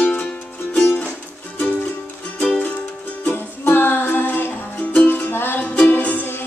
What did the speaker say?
If my eyes light up.